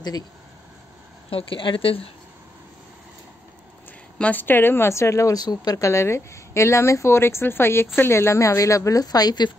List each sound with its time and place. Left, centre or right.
1.5 s a woman's voice: left
4.2 s a woman's voice: left
5.4 s speech: left
5.9 s a woman's voice: left